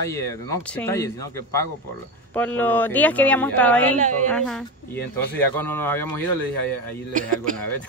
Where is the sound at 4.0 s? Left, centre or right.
Right.